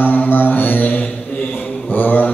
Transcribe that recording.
mahiddhiṃ,